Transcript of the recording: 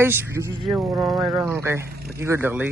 Video চিডিঅ' বনোৱা নাই আৰু সেনকে কি কৰি লাগলি।